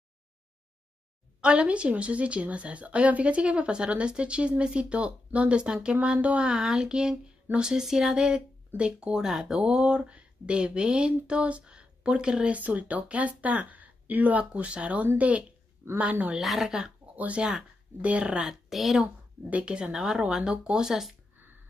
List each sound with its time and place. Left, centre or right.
1.4 s a woman's voice: right
5.9 s a woman's voice: right
6.4 s speech: centre
9.2 s a woman's voice: centre
12.5 s a woman's voice: right
16.3 s a woman's voice: centre
17.1 s speech: right
17.4 s speech: centre
18.0 s a woman's voice: right
18.4 s a woman's voice: centre
19.5 s speech: centre